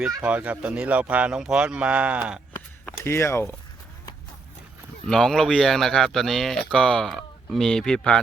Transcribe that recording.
วิตพอสครับ ตอนนี้เราพาน้องพอสมา เที่ยว หนองระเวียงนะครับ ตอนนี้ก็มีพี่พัน